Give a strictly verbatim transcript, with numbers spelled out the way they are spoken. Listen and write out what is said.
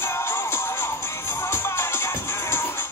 Somebody got to tell.